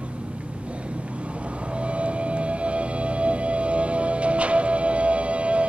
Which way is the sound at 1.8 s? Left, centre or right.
Right.